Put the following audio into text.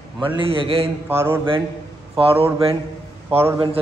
మళ్ళీ again forward bend, forward bend, forward bend.